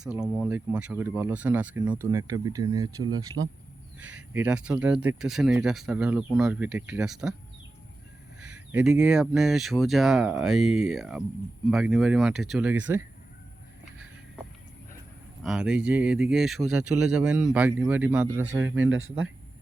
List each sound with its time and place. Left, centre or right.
0.0 s speech: centre
8.4 s speech: centre
15.4 s speech: centre
18.8 s speech: right